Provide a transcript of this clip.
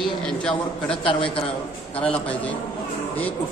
यांच्यावर कडक कारवाई करायला पाहिजे. हे.